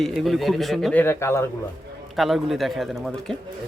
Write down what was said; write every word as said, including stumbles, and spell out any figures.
এগুলি খুবই সুন্দর। এটা কালারগুলো কালারগুলি দেখা দেন আমাদেরকে।